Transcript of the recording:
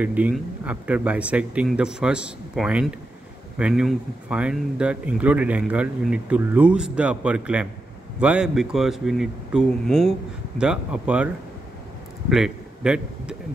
Reading after bisecting the first point, when you find that included angle, you need to lose the upper clamp. Why? Because we need to move the upper plate. That